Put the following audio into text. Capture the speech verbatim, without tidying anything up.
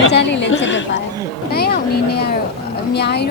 ယောက်ျားလေးလည်းချစ်တတ်ပါတယ်။ပန်းရောင်အနေနဲ့ကတော့အများကြီး။